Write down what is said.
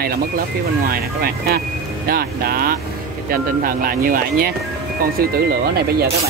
Này là mất lớp phía bên ngoài nè các bạn ha. Rồi đó, trên tinh thần là như vậy nhé. Con sư tử lửa này bây giờ các bạn.